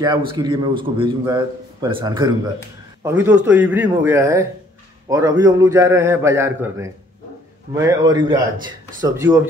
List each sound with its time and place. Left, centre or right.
0.4 s a man's voice: centre